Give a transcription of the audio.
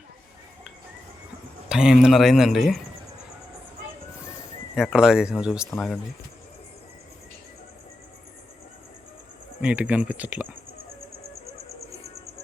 Time 8:30 అయిందండి. ఎక్కడ దాకా చేసినా చూపిస్తాను ఆగండి. నీట్గా కనిపించట్లా.